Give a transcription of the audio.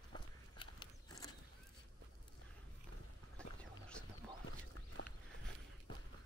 Смотрите, воно ж сюди.